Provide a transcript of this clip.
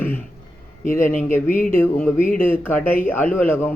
இதை நீங்கள் வீடு, உங்கள் வீடு, கடை, அலுவலகம்.